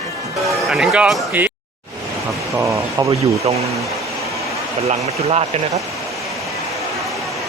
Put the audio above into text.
อันนี้ก็ผี ครับก็เข้าไปอยู่ตรง บัลลังก์มัจจุราชกันนะครับ